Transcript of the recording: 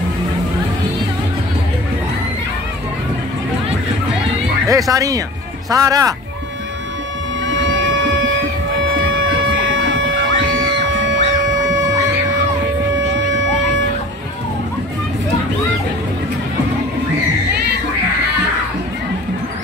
Ei, Sarinha! Sara!